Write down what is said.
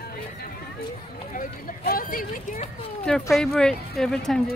Their favorite every time they.